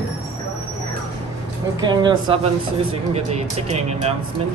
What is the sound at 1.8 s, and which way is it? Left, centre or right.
Speech, centre.